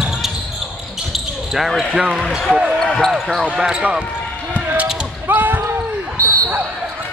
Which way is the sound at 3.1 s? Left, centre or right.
Centre.